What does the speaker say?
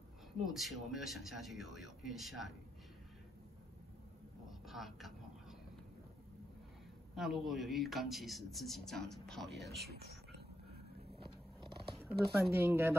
目前我没有想下去游泳，因为下雨，我怕感冒。那如果有浴缸，其实自己这样子泡也很舒服了。这个饭店应该。